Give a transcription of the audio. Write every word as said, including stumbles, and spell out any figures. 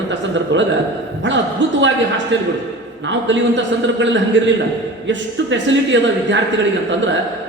ಸಂದರ್ಭದೊಳಗೆ ಬಹಳ ಅದ್ಭುತವಾಗಿ ಹಾಸ್ಟೆಲ್ಗಳು, ನಾವು ಕಲಿಯುವಂಥ ಸಂದರ್ಭಗಳಲ್ಲಿ ಹಂಗಿರಲಿಲ್ಲ. ಎಷ್ಟು ಫೆಸಿಲಿಟಿ ಅದ ವಿದ್ಯಾರ್ಥಿಗಳಿಗೆ ಅಂತಂದ್ರೆ.